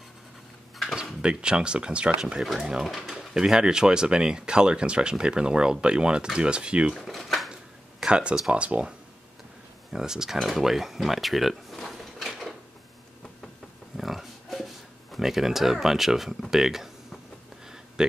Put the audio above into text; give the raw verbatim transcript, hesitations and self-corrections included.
Just big chunks of construction paper, you know. If you had your choice of any color construction paper in the world, but you wanted to do as few cuts as possible, you know, this is kind of the way you might treat it. You know, make it into a bunch of big, big